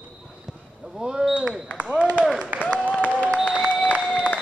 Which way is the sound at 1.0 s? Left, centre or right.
Centre.